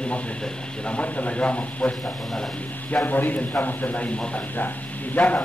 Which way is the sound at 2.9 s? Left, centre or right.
Left.